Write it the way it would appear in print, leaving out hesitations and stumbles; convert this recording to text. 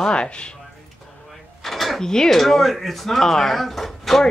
Gosh. You know, it's not bad.